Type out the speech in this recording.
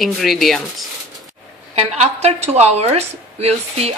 ingredients. And after 2 hours, we'll see